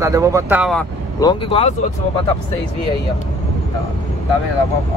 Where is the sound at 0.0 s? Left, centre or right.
Centre.